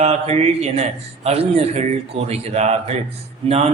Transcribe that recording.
என அறிஞர்கள் கூறுகிறார்கள். நான்.